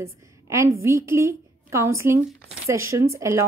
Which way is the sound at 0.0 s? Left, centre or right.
Centre.